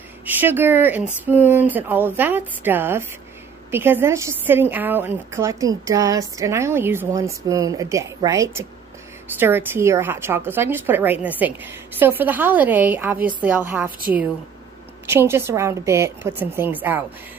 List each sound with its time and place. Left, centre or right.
0.2 s a woman's voice: centre
15.0 s a woman's voice: centre